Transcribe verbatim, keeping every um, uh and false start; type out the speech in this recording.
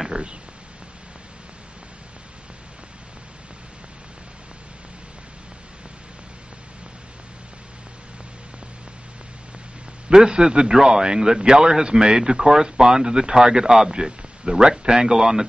This is the drawing that Geller has made to correspond to the target object, the rectangle on the